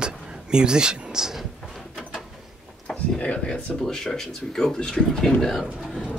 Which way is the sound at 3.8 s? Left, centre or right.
Centre.